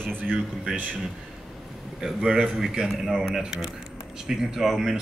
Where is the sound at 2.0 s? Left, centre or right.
Centre.